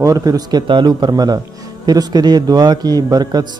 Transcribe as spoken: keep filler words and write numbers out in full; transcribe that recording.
और फिर उसके तालू पर मला, फिर उसके लिए दुआ की बरकत।